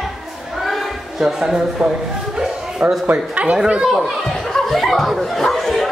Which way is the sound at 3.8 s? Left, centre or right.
Centre.